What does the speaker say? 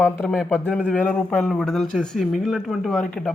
మాత్రమే 18,000 రూపాయలను విడుదల చేసి మిగిలినటువంటి వారికి